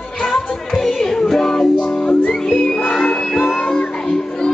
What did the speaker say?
Have to be rich to be my boy.